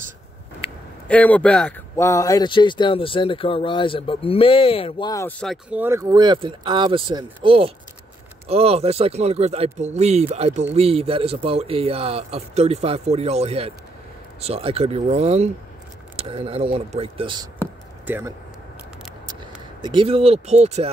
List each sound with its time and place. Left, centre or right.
1.0 s speech: centre
5.4 s a man's voice: centre; by 17.5 s right
18.0 s speech: centre
19.8 s a man's voice: centre